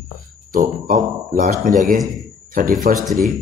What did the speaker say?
तो अब लास्ट में जाके 31/3।